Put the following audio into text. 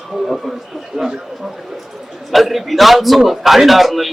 ಅಲ್ರಿ, ವಿಧಾನಸೌಧ ಕಾರಿಡಾರ್ನಲ್ಲಿ.